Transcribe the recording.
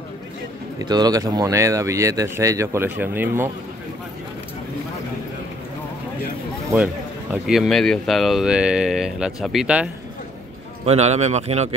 Y todo lo que son monedas, billetes, sellos, coleccionismo. Bueno, aquí en medio está lo de las chapitas. Bueno, ahora me imagino que